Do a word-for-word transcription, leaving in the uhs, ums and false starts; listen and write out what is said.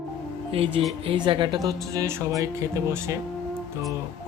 এই যে এই জায়গাটাতে হচ্ছে যে সবাই খেতে বসে, তো।